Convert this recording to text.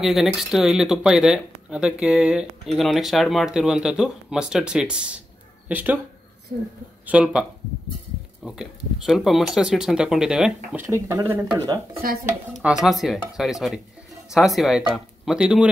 ಈಗ ನೆಕ್ಸ್ಟ್ ಇಲ್ಲಿ ತುಪ್ಪ ಇದೆ, ಅದಕ್ಕೆ ಈಗ ನಾವು ನೆಕ್ಸ್ಟ್ ಆ್ಯಡ್ ಮಾಡ್ತಿರುವಂಥದ್ದು ಮಸ್ಟರ್ಡ್ ಸೀಡ್ಸ್. ಎಷ್ಟು? ಸ್ವಲ್ಪ. ಓಕೆ, ಸ್ವಲ್ಪ ಮಸ್ಟರ್ಡ್ ಸೀಡ್ಸ್ ಅಂತ ತಗೊಂಡಿದ್ದೇವೆ. ಮಸ್ಟರ್ಡ್ ಕನ್ನಡದಲ್ಲಿ ಅಂತ ಹೇಳುದಾ? ಹಾಂ, ಸಾಸಿವೆ, ಸಾರಿ ಸಾಸಿವೆ ಆಯಿತಾ. ಮತ್ತು ಇದು ಮೂರು.